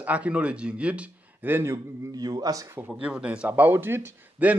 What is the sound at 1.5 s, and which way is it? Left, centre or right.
Speech, right.